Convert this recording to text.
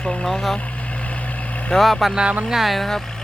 ของน้องเขา แต่ว่าปั่นนามันง่ายนะครับ